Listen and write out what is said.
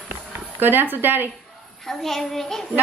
Go dance with Daddy. Okay.